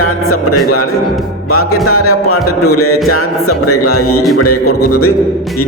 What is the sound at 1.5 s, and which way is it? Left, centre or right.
Music, left.